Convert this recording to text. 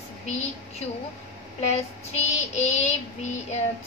B cube plus 3ab.